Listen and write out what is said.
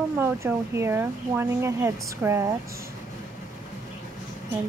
Mojo here, wanting a head scratch. And